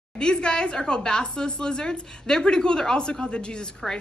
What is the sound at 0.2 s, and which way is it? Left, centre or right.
A woman's voice, left.